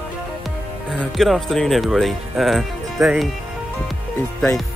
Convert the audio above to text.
Good afternoon, everybody. Today is day